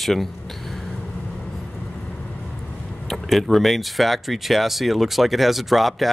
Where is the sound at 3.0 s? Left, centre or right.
Centre.